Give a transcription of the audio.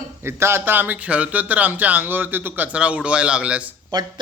इथं आता आम्ही खेळतोय तर आमच्या अंगावरती तू कचरा उडवायला लागलास. पटतंय.